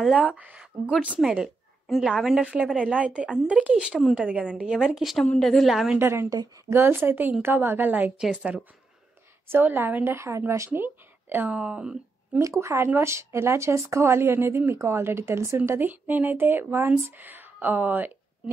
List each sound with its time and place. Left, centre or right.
0.0 s speech: centre
1.9 s a woman's voice: centre
5.9 s speech: right
6.3 s a woman's voice: right
6.7 s speech: right
8.2 s speech: centre
9.5 s speech: right
11.5 s speech: centre
12.4 s speech: right
15.9 s speech: right